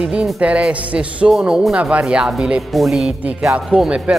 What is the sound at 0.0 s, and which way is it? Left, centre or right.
Speech, right.